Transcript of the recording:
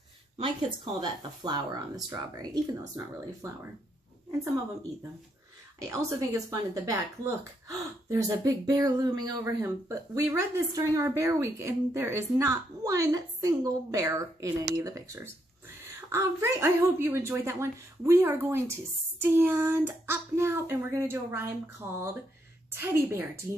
My kids call that the flower on the strawberry, even though it's not really a flower. And some of them eat them. I also think it's fun at the back. Look, there's a big bear looming over him. But we read this during our bear week, and there is not one single bear in any of the pictures. All right, I hope you enjoyed that one. We are going to stand up now, and we're going to do a rhyme called Teddy Bear. Do you